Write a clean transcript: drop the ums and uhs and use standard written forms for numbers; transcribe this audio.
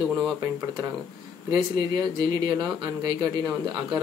உணவாக பயன்படுத்துகிறாங்க. கிரேசிலேரியா, ஜெலிடியலா அண்ட் கைகாட்டினா வந்து அகர்.